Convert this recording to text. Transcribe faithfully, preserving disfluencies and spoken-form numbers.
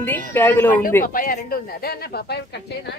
బ్యాగులో ఉంది. పపాయ రెండు ఉంది. అదే అన్న పపాయ కట్ చేయనా?